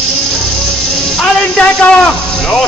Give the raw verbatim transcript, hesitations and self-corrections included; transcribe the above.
Alle in Deckung! Los!